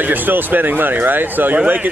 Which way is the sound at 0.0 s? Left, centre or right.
Right.